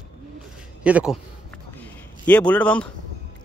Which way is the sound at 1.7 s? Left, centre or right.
Centre.